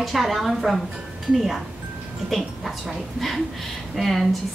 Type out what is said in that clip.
Chad Allen from Kenya. I think that's right. And he